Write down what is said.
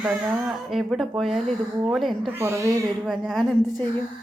ഞാൻ എവിടെ പോയാലും ഇതുപോലെ എന്റെ പുറകെ വരുക. ഞാൻ എന്ത് ചെയ്യും?